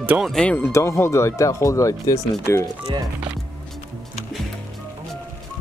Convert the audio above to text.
Don't aim, don't hold it like that, hold it like this and do it. Yeah.